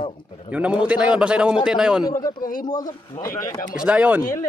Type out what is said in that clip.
Yung namumuti na yon, basta yung namumuti na yon. Isda yon.